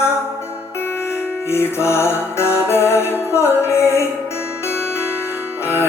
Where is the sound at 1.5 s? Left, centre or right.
Left.